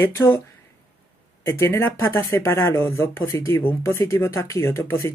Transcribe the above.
Esto tiene las patas separadas, los dos positivos. Un positivo está aquí, otro positivo.